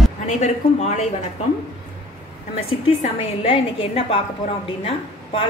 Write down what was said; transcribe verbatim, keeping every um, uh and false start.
அனைவருக்கும் மாலை வணக்கம். நம்ம சித்தி சமையலில் இன்னைக்கு என்ன பார்க்க போகிறோம் அப்படின்னா, பால்.